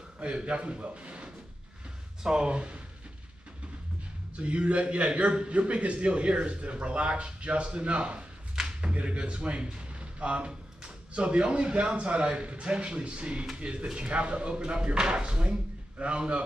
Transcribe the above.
Oh, you definitely will. So your biggest deal here is to relax just enough to get a good swing. So the only downside I potentially see is that you have to open up your backswing, and I don't know.